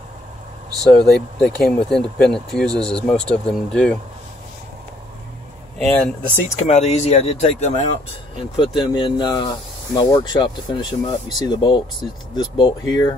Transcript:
So they came with independent fuses, as most of them do. And the seats come out easy. I did take them out and put them in my workshop to finish them up. You see the bolts. It's this bolt here.